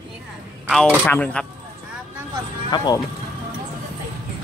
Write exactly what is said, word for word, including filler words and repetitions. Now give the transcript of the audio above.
เอาชามหนึ่งครับ ครับนั่งก่อน ครับผม